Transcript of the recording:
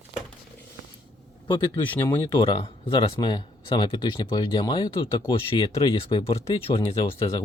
По підключенню монітора. Зараз ми саме підключені по HDMI. Тут також ще є три DisplayPорти, чорні — це ось це.